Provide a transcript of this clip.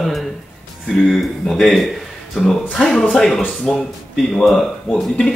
するので、その最後の最後の質問っていうのは、もう言ってみた。